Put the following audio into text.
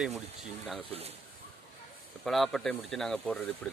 முடிச்சின்னு நாங்கள் சொல்லுவோம். பலாப்பட்டை முடிச்சு நாங்கள் போடுறது இப்படி.